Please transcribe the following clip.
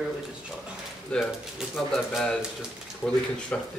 Literally just chalk. Yeah, it's not that bad, it's just poorly constructed.